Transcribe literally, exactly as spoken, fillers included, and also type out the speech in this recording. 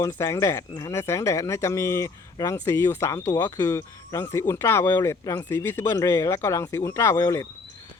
นแสงแดดนะในแสงแดดนะจะมีรังสีอยู่ สาม ตัวก็คือรังสีอุลตราไวโอเลตรังสี visible ray และก็รังสีอุลตราไวโอเลต